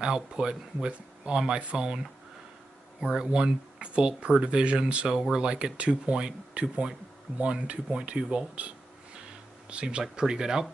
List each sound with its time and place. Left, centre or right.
0.0 s speech: centre